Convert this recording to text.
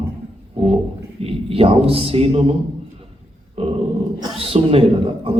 ಯಾವ ಸೀನೂ ಸುಮ್ಮನೆ ಇರಲ್ಲ.